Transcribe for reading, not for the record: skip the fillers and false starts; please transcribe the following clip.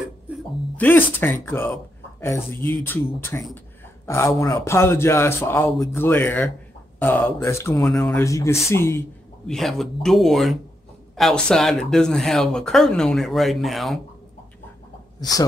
This tank up as the YouTube tank. I want to apologize for all the glare that's going on. As you can see, we have a door outside that doesn't have a curtain on it right now. So